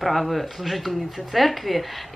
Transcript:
Правы служительницы церкви.